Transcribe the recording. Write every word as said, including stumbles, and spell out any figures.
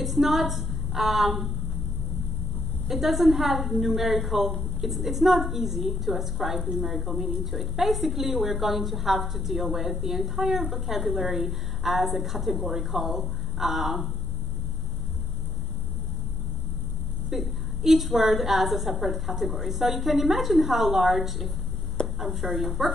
It's not, um, it doesn't have numerical, it's, it's not easy to ascribe numerical meaning to it. Basically, we're going to have to deal with the entire vocabulary as a categorical, uh, each word as a separate category. So you can imagine how large, if I'm sure you've worked